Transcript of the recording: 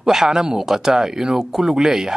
Waxaana muuqata inuu ku lug leeyahay.